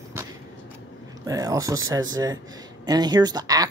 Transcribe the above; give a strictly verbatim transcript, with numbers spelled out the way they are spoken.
But it also says it. And here's the actual.